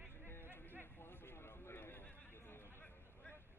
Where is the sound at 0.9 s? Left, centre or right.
Left.